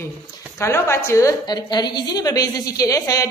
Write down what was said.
Kalau baca, Read Easy ni berbeza sikit eh. Saya ada